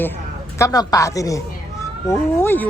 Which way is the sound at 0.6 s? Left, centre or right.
Centre.